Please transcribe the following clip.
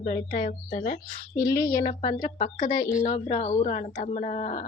ಬೆಳೀತಾ ಹೋಗ್ತವೆ. ಇಲ್ಲಿ ಏನಪ್ಪ ಅಂದರೆ ಪಕ್ಕದ ಇನ್ನೊಬ್ಬರ ಅವ್ರ ಅಣ್ಣ ತಮ್ಮನ.